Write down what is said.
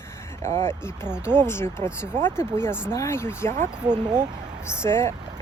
І продовжую працювати, бо я знаю, як воно все.